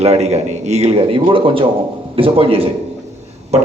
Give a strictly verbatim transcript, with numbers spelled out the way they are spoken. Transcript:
కిలాడి కానీ, ఈగిల్ కానీ, ఇవి కూడా కొంచెం డిసప్పాయింట్ చేసాయి. బట్.